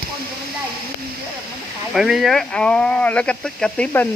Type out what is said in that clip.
คนก็ไม่ได้ไม่มีเยอะหรอกมันขาย ไม่มีเยอะอ๋อแล้วกระติ๊บมัน